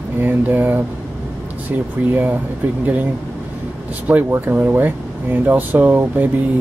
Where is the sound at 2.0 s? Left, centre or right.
Right.